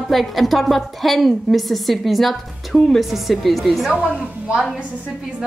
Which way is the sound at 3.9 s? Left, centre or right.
Right.